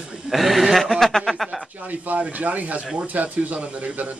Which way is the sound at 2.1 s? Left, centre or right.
Right.